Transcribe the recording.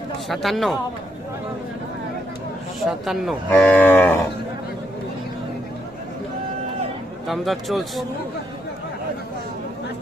57, 57 দাম দর চলছে।